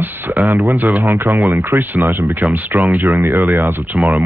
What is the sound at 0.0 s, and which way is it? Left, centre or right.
Speech, right.